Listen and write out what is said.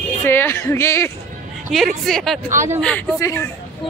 ये सेहत। आज हम आपको।